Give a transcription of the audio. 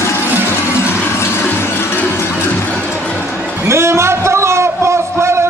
Внимателно, последен.